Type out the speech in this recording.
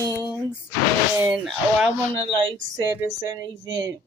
And or I want to like set a certain event.